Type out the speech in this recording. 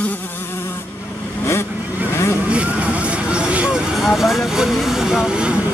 Ah bah la poignée, mon gars.